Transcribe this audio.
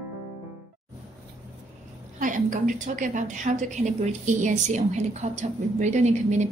Hi, I'm going to talk about how to calibrate EESC on helicopter with Radiolink Mini